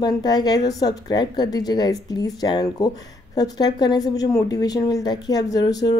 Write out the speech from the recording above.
बनता है गाइस। और सब्सक्राइब कर दीजिए guys please channel को। सब्सक्राइब करने से मुझे मोटिवेशन मिलता है कि आप ज़रूर ज़रूर।